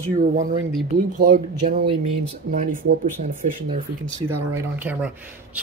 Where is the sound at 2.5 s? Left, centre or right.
Right.